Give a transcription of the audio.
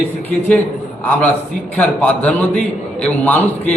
শিখিয়েছে আমরা শিক্ষার প্রাধান্য দিই এবং মানুষকে।